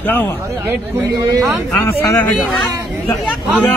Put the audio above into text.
क्या हुआ? गेट खोलिए। हाँ, सारा।